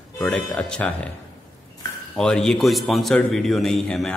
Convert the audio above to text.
Product अच्छा है। और ये कोई स्पॉन्सर्ड वीडियो नहीं है, मैं।